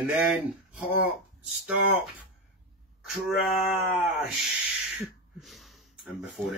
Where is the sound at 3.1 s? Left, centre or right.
Centre.